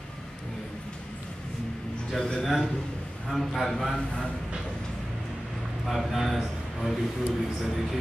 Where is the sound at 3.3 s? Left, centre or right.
Centre.